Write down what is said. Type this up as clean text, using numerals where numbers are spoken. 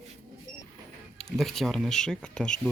Дегтярний шик теж.